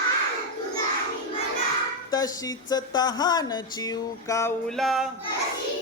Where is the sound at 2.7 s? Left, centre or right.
Centre.